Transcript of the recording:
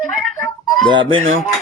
Grabe, no?